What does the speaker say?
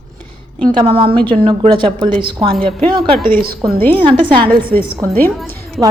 ఇంకా మా మమ్మీ జున్నుకు కూడా చెప్పులు తీసుకో అని చెప్పి ఒకటి తీసుకుంది, అంటే శాండిల్స్ తీసుకుంది.